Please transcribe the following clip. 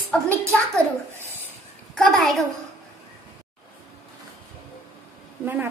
अब मैं क्या करूं? कब आएगा वो? मैम।